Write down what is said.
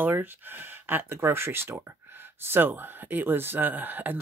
at the grocery store. So it was, and